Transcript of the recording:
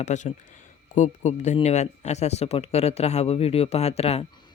पासून खूप खूप धन्यवाद. असाच सपोर्ट करत राहा व व्हिडिओ पाहत राहा.